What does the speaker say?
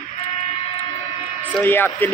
सो ये आपके लिए।